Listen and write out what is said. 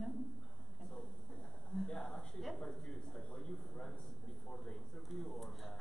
No? Okay. So, yeah, I'm actually quite curious. Like, were you friends before the interview or like?